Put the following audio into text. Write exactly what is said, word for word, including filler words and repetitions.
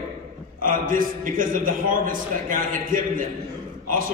Uh, this because of the harvest that God had given them. Also,